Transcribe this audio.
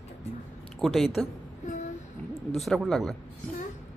कुठे इथं? दुसरा कुठं लागला?